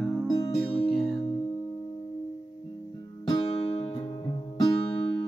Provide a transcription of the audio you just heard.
Found you again.